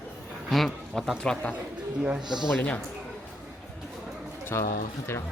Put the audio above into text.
응, 왔다, 들어왔다. 몇 분 걸리냐? 자, 대략.